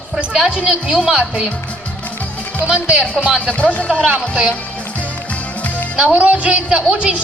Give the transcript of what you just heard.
Присвячену Дню матері. Командир команди, прошу за грамотою. Нагороджується учень.